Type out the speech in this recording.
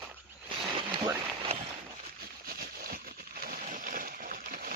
Buddy.